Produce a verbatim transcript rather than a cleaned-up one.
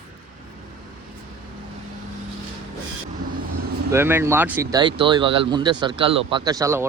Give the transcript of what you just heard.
Payment ಮಾಡಿಸಿದ್ದಾಯ್ತು. ಇವಾಗ ಅಲ್ಲಿ ಮುಂದೆ ಸರ್ಕಲ್ಲು ಪಾಕಶಾಲ.